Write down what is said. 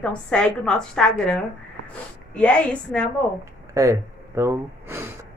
Então segue o nosso Instagram. E é isso, né, amor? É, então.